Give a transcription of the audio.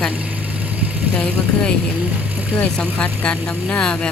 กัน ผู้ใดบ่เคยเห็นบ่เคยสัมผัสการดำนาแบ